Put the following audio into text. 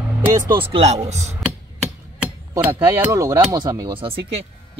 estos clavos. Por acá ya lo logramos, amigos, así que